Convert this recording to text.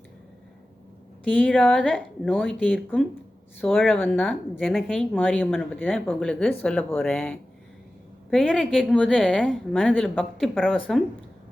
தீராத நோய் தீர்க்கும் சோழவந்தான் ஜெனகை மாரியம்மனை பற்றி தான் இப்போ உங்களுக்கு சொல்ல போகிறேன். பெயரை கேட்கும்போது மனதில் பக்தி பரவசம்.